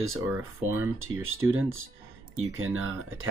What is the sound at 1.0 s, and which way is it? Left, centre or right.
Speech, right.